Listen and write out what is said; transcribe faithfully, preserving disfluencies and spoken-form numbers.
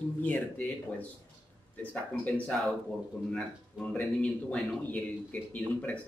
Invierte, pues está compensado por, con, una, con un rendimiento bueno, y el que pide un préstamo.